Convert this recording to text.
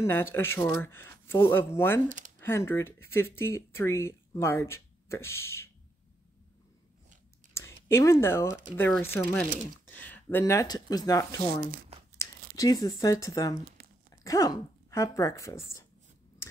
Net ashore full of 153 large fish. Even though there were so many, the net was not torn. Jesus said to them, "Come, have breakfast."